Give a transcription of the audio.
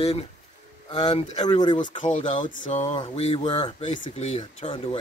In, and everybody was called out, so we were basically turned away.